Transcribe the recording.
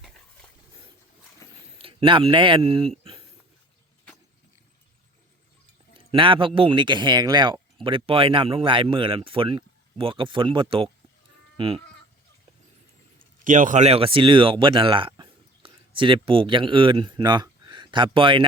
น้ำในอันนาผักบุ้งนี่ก็แห้งแล้ว บ่ได้ปล่อยน้ำลงหลายมื้อแล้ว ฝนบวกกับฝนบ่ตก เกี่ยวข้าวแล้วก็สิรื้อออกเบิดนั่นล่ะ สิได้ปลูกอย่างอื่นเนาะ ถ้าปล่อย